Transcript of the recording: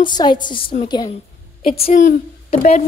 Insight system again. It's in the bedroom.